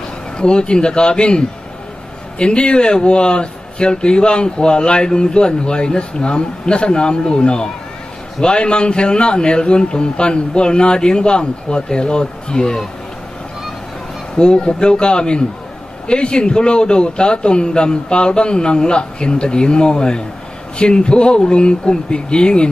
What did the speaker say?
U Cin Za Kap in, en dih ve vua, Sialtui vangkhua lailung zuanhuai na sa nam lu naw. Vaimang thelnah nelzun tung pan bualna ding vangkhua teel aw ci e. U Khup Do Kam in, ei sin thu lo do ta tongdam pal bang nang lah khin ta ding maw e. Sin thu ho lung kumpih dingin.